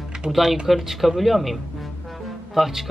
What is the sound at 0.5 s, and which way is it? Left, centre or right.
Speech, centre.